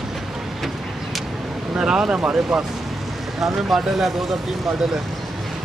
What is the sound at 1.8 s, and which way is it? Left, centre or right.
Speech, right.